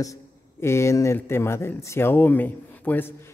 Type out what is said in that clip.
En el tema del Xiaomi, pues.